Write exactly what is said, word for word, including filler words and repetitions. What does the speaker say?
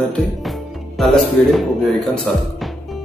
നല്ല സ്പീഡിൽ ഉപയോഗിക്കാൻ സാധിക്കും.